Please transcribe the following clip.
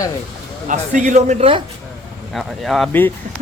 80 kilometre. Abi.